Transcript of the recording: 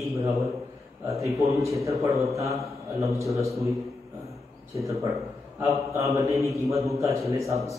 બરાબર ત્રિકોણનું ક્ષેત્રફળ વત્તા લંબચોરસનું ક્ષેત્રફળ. આ બંનેની કિંમત મૂકતા છેલ્લે.